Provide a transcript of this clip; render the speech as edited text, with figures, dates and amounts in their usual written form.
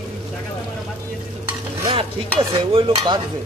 না ঠিক আছে, ওই লোক বাঁচবে।